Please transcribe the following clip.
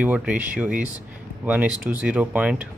Reward ratio is 1 is to 0.